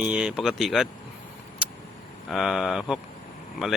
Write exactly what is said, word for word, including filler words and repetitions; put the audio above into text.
ปกติก็ เอ่อพวกแมล